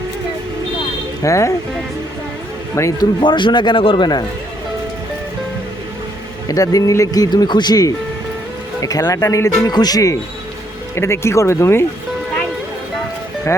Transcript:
হ্যাঁ, মানে তুমি পড়াশোনা কেন করবে না? এটা দিন নিলে কি তুমি খুশি? এই খেলনাটা নিলে তুমি খুশি? এটাতে কি করবে তুমি? হ্যাঁ।